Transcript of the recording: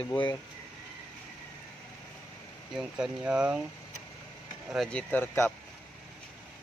Reservoir, yung kanyang radiator cap.